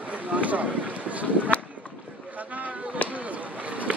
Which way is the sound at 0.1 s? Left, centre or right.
Right.